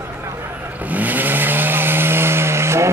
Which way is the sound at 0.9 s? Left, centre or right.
Right.